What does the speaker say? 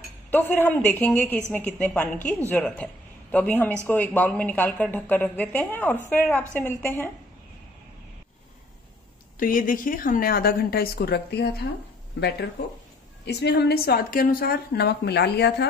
तो फिर हम देखेंगे कि इसमें कितने पानी की जरूरत है। तो अभी हम इसको एक बाउल में निकाल कर ढककर रख देते हैं और फिर आपसे मिलते हैं। तो ये देखिए, हमने आधा घंटा इसको रख दिया था बैटर को। इसमें हमने स्वाद के अनुसार नमक मिला लिया था।